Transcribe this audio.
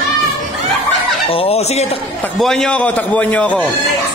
Oo, sige, takbuhan niyo ako, takbuhan niyo ako.